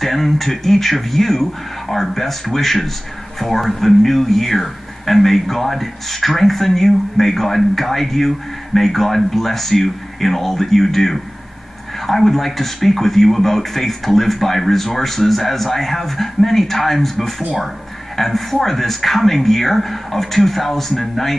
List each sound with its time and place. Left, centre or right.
0.0 s speech: centre